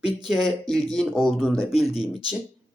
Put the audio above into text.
Bitkiye ilgin olduğunu da bildiğim için.